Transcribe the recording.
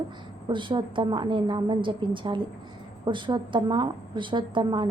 పురుషోత్తమ అనే నామం జపించాలి. పురుషోత్తమ పురుషోత్తమ.